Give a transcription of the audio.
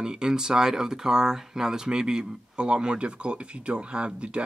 On the inside of the car, now this may be a lot more difficult if you don't have the